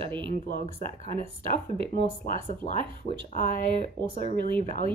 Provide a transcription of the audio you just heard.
Studying vlogs, that kind of stuff, a bit more slice of life, which I also really value.